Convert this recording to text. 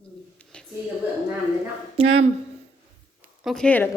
สีกระเบื้องงามเลยเนาะ งาม โอเคแล้วก็